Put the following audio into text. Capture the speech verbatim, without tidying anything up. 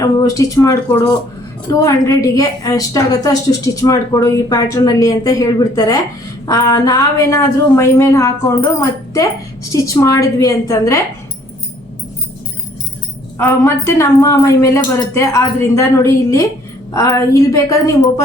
Stitch ಮಾಡಿಕೊಡು, two ಹಂಡ್ರೆಡಿಗೆ ಎಷ್ಟಾಗುತ್ತೋ ಅಷ್ಟು ಸ್ಟಿಚ್ ಮಾಡಿಕೊಡು ಈ ಪ್ಯಾಟ್ರನಲ್ಲಿ ಅಂತ ಹೇಳ್ಬಿಡ್ತಾರೆ. ನಾವೇನಾದರೂ ಮೈ ಮೇಲೆ ಹಾಕ್ಕೊಂಡು ಮತ್ತೆ ಸ್ಟಿಚ್ ಮಾಡಿದ್ವಿ ಅಂತಂದರೆ ಮತ್ತೆ ನಮ್ಮ ಮೈ ಮೇಲೆ ಬರುತ್ತೆ. ಆದ್ರಿಂದ ನೋಡಿ, ಇಲ್ಲಿ ಇಲ್ಲಿ ಬೇಕಾದ್ರೆ ನೀವು ಓಪನ್.